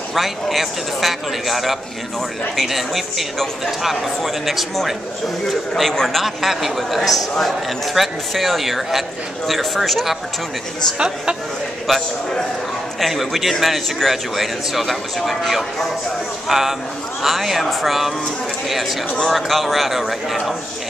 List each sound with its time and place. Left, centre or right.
0.1 s a man's voice: centre
6.2 s a man's voice: centre
11.0 s a woman's voice: centre
11.9 s a man's voice: centre